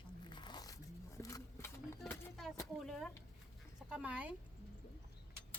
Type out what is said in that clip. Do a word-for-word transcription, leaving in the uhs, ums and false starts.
Dito, dito sa cooler. Sa kamay.